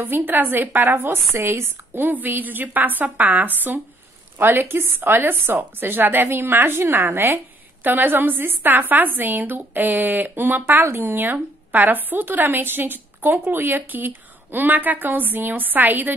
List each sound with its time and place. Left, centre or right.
0.0 s a woman's voice: right